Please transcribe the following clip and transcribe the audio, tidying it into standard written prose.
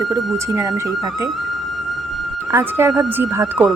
করে গুছিয়ে নিলাম সেই ফাঁকে। আজকে আর ভাবছি ভাত করব।